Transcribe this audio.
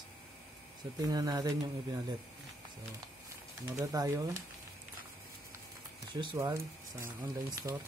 So tingnan natin yung ipinalit. So umorder tayo as usual sa online store.